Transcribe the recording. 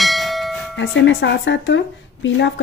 ऐसे मैं साथ साथ पील ऑफ।